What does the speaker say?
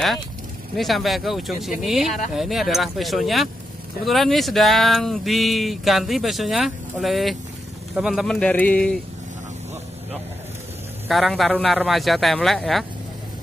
Ya. Ini sampai ke ujung sini. Nah, ini adalah pesonya. Kebetulan ini sedang diganti pesonya oleh teman-teman dari Karang Taruna Remaja Temlek ya.